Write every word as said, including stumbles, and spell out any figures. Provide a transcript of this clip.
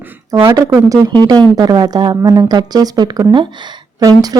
Water కొంచెం heat అయిన తర్వాత మనం కట్ చేసి పెట్టుకున్న ఫ్రెంచ్.